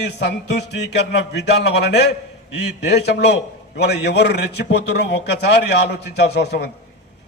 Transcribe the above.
సంతుష్టీకరణ విధానం వలనే ఈ దేశంలో ఇవాళ ఎవరు రెచ్చిపోతున్నారో ఒక్కసారి ఆలోచించాల్సిన అవసరం ఉంది.